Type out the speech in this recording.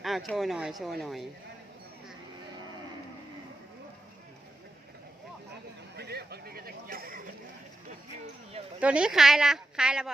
อ้าว โชว์หน่อย โชว์หน่อย ตัวนี้ขายละ ขายละบ่